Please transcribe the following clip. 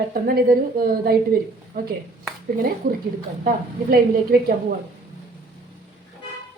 പെട്ടെന്ന് തന്നെ ഇതൊരു ഇതായിട്ട് വരും. ഓക്കെ, അപ്പം ഇങ്ങനെ കുറുക്കിയെടുക്കാം കേട്ടോ. ഇനി ഫ്ലെയിമിലേക്ക് വെക്കാൻ പോവാണ്.